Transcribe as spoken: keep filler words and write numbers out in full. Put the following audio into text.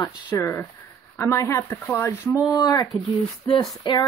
Not sure. I might have to collage more. I could use this area.